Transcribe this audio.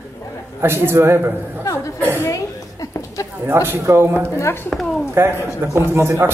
Als je iets wil hebben. Nou, de VVD. In actie komen. In actie komen. Kijk, daar komt iemand in actie.